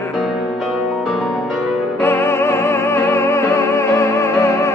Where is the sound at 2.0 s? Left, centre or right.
Left.